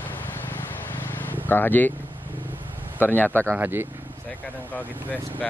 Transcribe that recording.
Kang Haji, ternyata Kang Haji. Saya kadang kalau gitu teh suka.